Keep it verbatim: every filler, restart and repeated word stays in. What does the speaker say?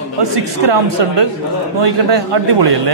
അത് six grams ഉണ്ട്. നോക്കിക്കട്ടെ, അടിപൊളിയല്ലേ?